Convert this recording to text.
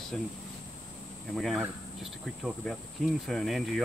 And we're going to have just a quick talk about the king fern,